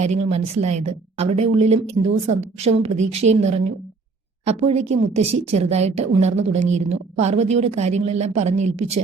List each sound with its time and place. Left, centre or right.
0.0 s a woman's voice: right